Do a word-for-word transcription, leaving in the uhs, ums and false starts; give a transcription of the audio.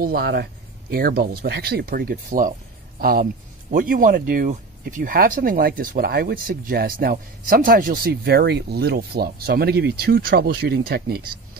Lot of air bubbles, but actually a pretty good flow. Um, what you wanna do, if you have something like this, what I would suggest, now sometimes you'll see very little flow. So I'm gonna give you two troubleshooting techniques.